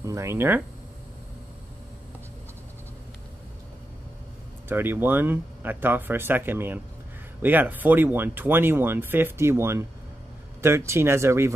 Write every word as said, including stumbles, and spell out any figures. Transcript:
Niner. thirty-one. I thought for a second, man. We got a forty-one, twenty-one, fifty-one, thirteen as a reverse.